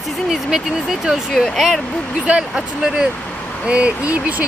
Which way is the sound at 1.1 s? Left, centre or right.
Centre.